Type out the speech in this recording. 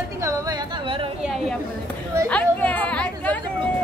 Nanti nggak apa-apa ya, Kak, bareng. Iya, boleh. Oke, I got it.